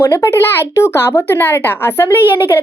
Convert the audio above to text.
మునుపటిలా active కాబోతున్నారట. Assembly ఎన్నికల